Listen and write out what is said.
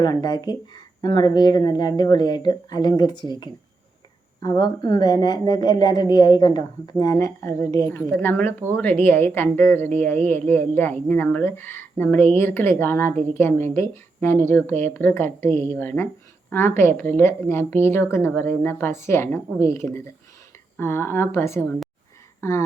ഉണ്ടാക്കി നമ്മുടെ വീട് നല്ല അടിപൊളിയായിട്ട് അലങ്കരിച്ച് വയ്ക്കണം. അപ്പം പിന്നെ എല്ലാം റെഡിയായി കണ്ടോ. അപ്പം ഞാൻ റെഡിയാക്കി. അപ്പം നമ്മൾ പൂ റെഡിയായി, തണ്ട് റെഡിയായി, ഇലയെല്ലാം. ഇനി നമ്മൾ നമ്മുടെ ഈർക്കിളി കാണാതിരിക്കാൻ വേണ്ടി ഞാനൊരു പേപ്പർ കട്ട് ചെയ്യുവാണ്. ആ പേപ്പറിൽ ഞാൻ പീലോക്ക് എന്ന് പറയുന്ന പശയാണ് ഉപയോഗിക്കുന്നത്. ആ പശ കൊണ്ട്.